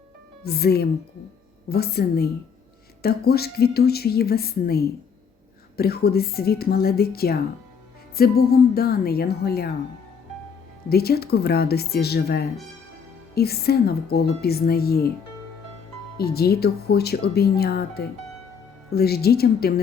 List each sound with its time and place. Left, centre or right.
0.4 s a woman's voice: left
10.8 s a woman's voice: left
16.1 s a woman's voice: left